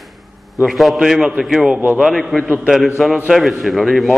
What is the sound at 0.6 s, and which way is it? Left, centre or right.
A man's voice, centre.